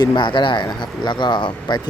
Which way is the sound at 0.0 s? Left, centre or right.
Left.